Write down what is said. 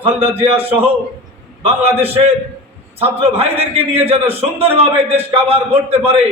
খালেদা জিয়া সহ বাংলাদেশের ছাত্র ভাইদেরকে নিয়ে যেন সুন্দরভাবে দেশ কাভার করতে পারে।